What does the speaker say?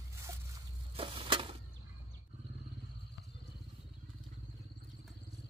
(no speech)